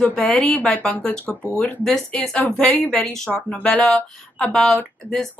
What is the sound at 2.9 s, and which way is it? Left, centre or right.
Speech, centre.